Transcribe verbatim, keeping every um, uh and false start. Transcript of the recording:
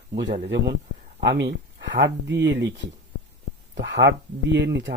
বোঝালে। যেমন আমি হাত দিয়ে লিখি, তো হাত দিয়ে নিচে।